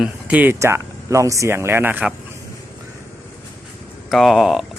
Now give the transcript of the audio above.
ที่จะลองเสี่ยงแล้วนะครับ ก็